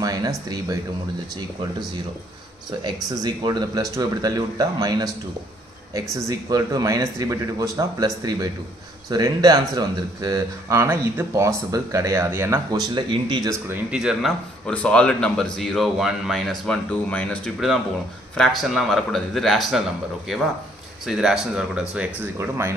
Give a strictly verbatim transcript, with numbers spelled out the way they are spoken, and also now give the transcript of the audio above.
Minus three by two முடிஞ்சிச்சு, equal to zero. So x is equal to, இந்த plus two எப்படி தள்ளி விட்டா minus two. X is equal to minus three by two போச்சுன்னா plus three by two. So ரெண்டு answer வந்திருக்கு. ஆனால் இது பாசிபிள் கிடையாது. ஏன்னா கொஷினில் இன்டீஜர்ஸ் கூட, இன்டீஜர்னா ஒரு solid number zero one minus one two minus two இப்படி தான் போகணும். ஃப்ராக்ஷன்லாம் வரக்கூடாது. இது ரேஷனல் நம்பர், ஓகேவா? ஸோ இது ரேஷனல் வரக்கூடாது. So x is equal to minus.